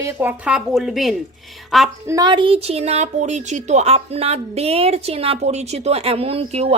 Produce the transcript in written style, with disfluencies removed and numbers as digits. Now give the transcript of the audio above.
কথা বলবেন। আপনারই চেনা পরিচিত, আপনাদের চেনা পরিচিত এমন কেউ।